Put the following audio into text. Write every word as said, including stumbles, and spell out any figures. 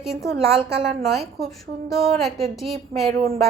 কিন্তু লাল কালার নয়, খুব সুন্দর একটা ডিপ মেরুন বা।